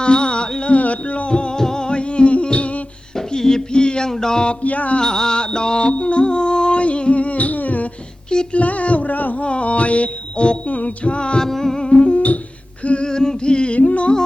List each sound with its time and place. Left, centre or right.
0.0 s music: left
0.7 s music: left
1.5 s humming: centre; by 2.8 s left
3.2 s a sound: centre
4.1 s music: centre
4.6 s music: left
4.9 s music: centre; by 7.9 s left
8.5 s a sound: left
9.4 s music: left
11.3 s music: centre; by 12.2 s left
12.8 s a sound: left
13.1 s a sound: centre
13.7 s music: left